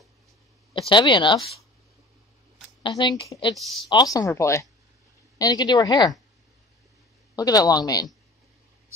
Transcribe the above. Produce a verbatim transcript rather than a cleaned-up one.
It's heavy enough. I think it's awesome for play. And you can do her hair. Look at that long mane.